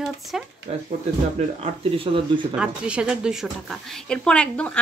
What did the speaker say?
হচ্ছে প্রাইস পড়তেছে আপনার 38,200 টাকা। 38,200 টাকা। এরপর একদম।